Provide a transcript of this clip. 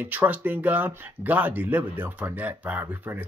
Trust in God, God delivered them from that fiery furnace.